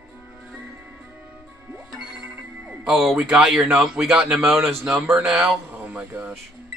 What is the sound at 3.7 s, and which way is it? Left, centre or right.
Speech, centre.